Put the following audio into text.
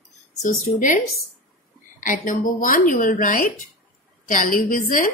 So students, at number 1 you will write television.